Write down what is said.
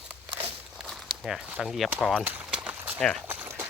เนี่ยต้องเหยียบก่อน เนี่ย